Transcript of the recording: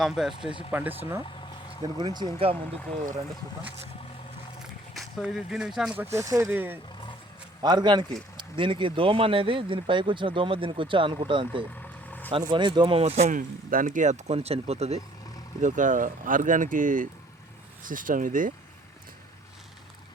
Compost చేసి పండిస్తున్నాం. దీని గురించి ఇంకా ముందుకు రండి చూద్దాం. సో ఇది దీని విషయానికి వచ్చేస్తే ఇది ఆర్గానిక్. దీనికి దోమ అనేది దీని పైకి వచ్చిన దోమ దీనికి వచ్చి అనుకుంటుంది అంతే, అనుకొని దోమ మొత్తం దానికి అతుక్కొని చనిపోతుంది. ఇది ఒక ఆర్గానిక్ సిస్టమ్ ఇది.